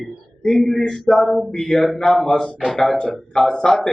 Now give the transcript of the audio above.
English દારૂ બિયરના મસમોટા જથ્થા સાથે.